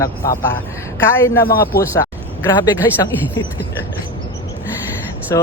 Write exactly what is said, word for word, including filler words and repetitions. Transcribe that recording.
Nagpapakain ng mga pusa. Grabe guys, ang init. So,